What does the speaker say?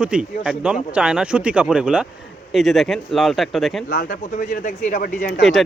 সুতি, একদম চায়না সুতি কাপড় এগুলা। এই যে দেখেন লালটা একটা দেখেন, লালটা প্রথমে যেটা দেখছি এটা আবার ডিজাইনটা এটা।